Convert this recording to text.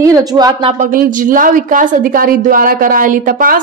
રજૂઆતના પગલે જિલ્લા વિકાસ અધિકારી દ્વારા કરાયેલી તપાસ.